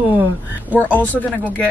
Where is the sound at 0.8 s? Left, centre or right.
Left.